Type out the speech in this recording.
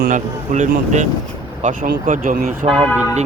কর্ণফুলীর মধ্যে অসংখ্য জমি সহ বিল্ডিং।